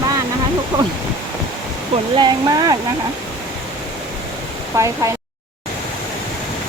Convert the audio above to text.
บ้านนะคะ ทุกคน ฝนแรงมากนะคะ ไฟใคร